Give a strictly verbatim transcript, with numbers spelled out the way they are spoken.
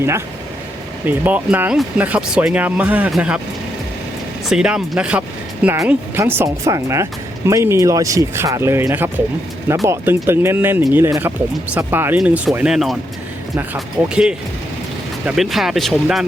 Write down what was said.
นะ นี่เบาะหนังนะครับสวยงามมากนะครับ สีดำนะครับ หนังทั้งสองฝั่งนะ ไม่มีรอยฉีกขาดเลยนะครับผมนะเบาะตึงๆ แน่น ๆ อย่างนี้เลยนะครับผมสปานิดนึงสวยแน่นอน นะครับโอเค เดี๋ยวเบนพาไปชมด้าน